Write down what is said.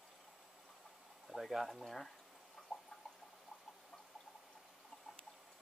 that I got in there.